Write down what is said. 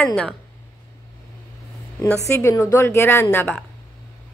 نصيب انه دول جيراننا بقى.